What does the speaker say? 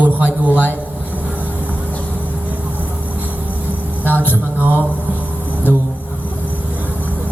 คอยดูไว้ เราจะมาง้อ ดู